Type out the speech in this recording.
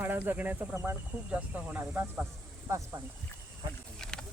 झाडं जगण्याचं प्रमाण खूप जास्त होणार आहे. बस बस बस पाणी.